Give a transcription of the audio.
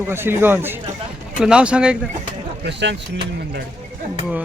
सिलगावांची. आपलं नाव सांगा एकदा. प्रशांत सुनील मंदाडे. बरं.